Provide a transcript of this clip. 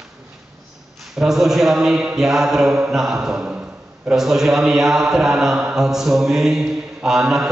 Rozložila mi jádro na atomy. Rozložila mi játra na a co my a na.